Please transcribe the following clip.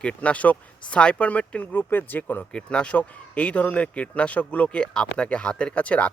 কীটনাশক, সাইপারমেট্রিন গ্রুপের যে কোনো কীটনাশক, এই ধরনের কীটনাশকগুলোকে আপনাকে হাতের কাছে রাখতে।